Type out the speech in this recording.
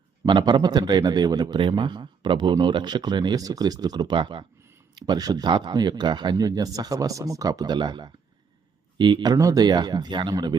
మన పరమ తండ్రైన దేవుని ప్రేమ, ప్రభువును రక్షకుడైన యేసుక్రీస్తు కృప, పరిశుద్ధాత్మ యొక్క అన్యోన్య సహవాసము కాపుదల ఈ అరుణోదయ ధ్యానమును.